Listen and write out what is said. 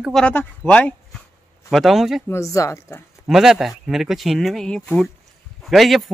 क्यों करा था? वाई बताओ मुझे। मजा आता है। मजा आता है मेरे को छीनने में ये फूल। गाइस ये।